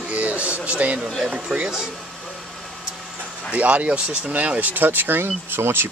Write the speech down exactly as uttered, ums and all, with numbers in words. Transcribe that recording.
Is standard on every Prius. The audio system now is touchscreen, so once you